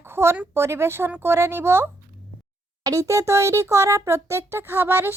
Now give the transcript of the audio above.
এখন পরিবেশন করে নিব। বাড়িতে তৈরি করা প্রত্যেকটা খাবারের।